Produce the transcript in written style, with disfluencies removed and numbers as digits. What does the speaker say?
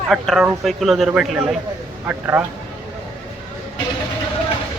18 रुपये किलो दर भेटलेला आहे, 18.